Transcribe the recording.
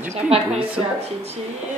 Já vai conhecer a titia.